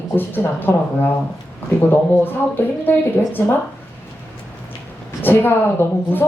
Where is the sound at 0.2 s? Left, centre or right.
Left.